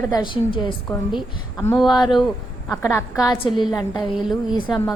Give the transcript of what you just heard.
దర్శనం చేసుకోండి. అమ్మవారు అక్కడ అక్కా చెల్లెళ్ళు అంట వీళ్ళు ఈశ్వరమ్మ.